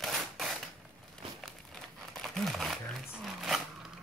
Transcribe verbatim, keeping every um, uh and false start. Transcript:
Hey, guys.